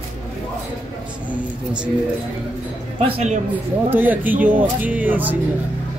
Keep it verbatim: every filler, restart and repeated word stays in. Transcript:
Sí, sí, Pásale, No, estoy aquí yo, aquí, sí.